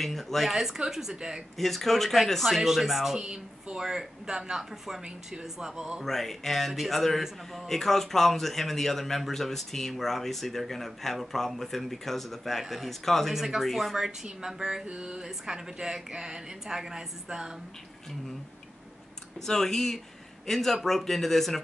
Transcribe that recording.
Like, Yeah, his coach was a dick. His coach kind of singled him out. His team for them not performing to his level. Right, and the other, it caused problems with him and the other members of his team, where obviously they're gonna have a problem with him because of the fact that he's causing them There's like a grief. former team member who is kind of a dick and antagonizes them. Mm-hmm. So he ends up roped into this, and of